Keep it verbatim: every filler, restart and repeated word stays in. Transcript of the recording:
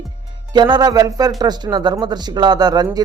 Canara welfare ಟ್ರಸ್ಟಿನ ಧರ್ಮದರ್ಶಿಗಳಾದ Ranjit.